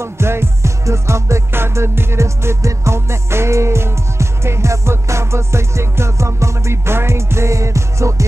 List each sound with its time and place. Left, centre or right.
0.0 s music: right